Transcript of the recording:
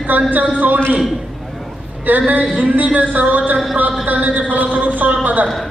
कंचन Soni MA Hindi में सर्वोच्च अंक प्राप्त करने के फलस्वरूप स्वर्ण पदक।